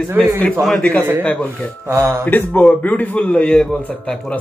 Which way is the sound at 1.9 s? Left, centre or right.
Right.